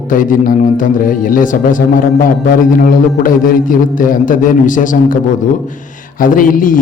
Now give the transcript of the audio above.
ಹೋಗ್ತಾ ಇದ್ದೀನಿ ನಾನು ಅಂತಂದರೆ, ಎಲ್ಲೇ ಸಭಾ ಸಮಾರಂಭ, ಹಬ್ಬ ಹರಿದಿನಗಳಲ್ಲೂ ಕೂಡ ಇದೇ ರೀತಿ ಇರುತ್ತೆ. ಅಂಥದ್ದೇನು ವಿಶೇಷ ಅನ್ಕೋಬೋದು. ಆದರೆ ಇಲ್ಲಿ.